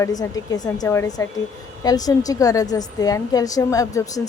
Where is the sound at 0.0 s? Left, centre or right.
Centre.